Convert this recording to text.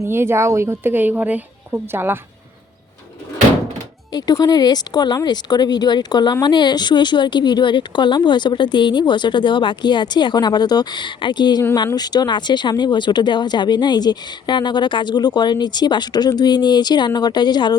নিয়ে যাও ওই ঘর থেকে এই ঘরে, খুব জ্বালা। একটুখানি রেস্ট করলাম, রেস্ট করে ভিডিও এডিট করলাম, মানে শুয়ে শুয়ে আর কি ভিডিও এডিট করলাম। ভয়েস ওভারটা দিইনি, ভয়েস ওভারটা দেওয়া বাকি আছে। এখন আপাতত আর কি মানুষজন আছে সামনে, ভয়েস ওভারটা দেওয়া যাবে না। এই যে রান্নাঘরের কাজগুলো করে নিচ্ছি, বাসন টাসন ধুয়ে নিয়েছি, রান্নাঘরটা এই যে ঝাড়ু।